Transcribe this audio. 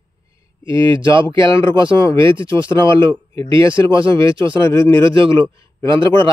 ఈ job calendar కోసం వేచి చూస్తున్న వాళ్ళు, ఈ డిఎస్సీల కోసం వేచి చూస్తున్న నిరుద్యోగులు వీళ్ళందరూ కూడా.